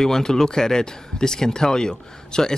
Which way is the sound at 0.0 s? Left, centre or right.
Centre.